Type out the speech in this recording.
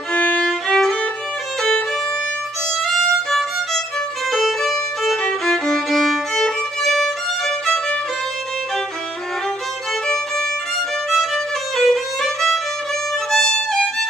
(no speech)